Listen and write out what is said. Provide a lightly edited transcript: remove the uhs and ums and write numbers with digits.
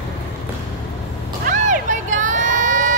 Ay, my God!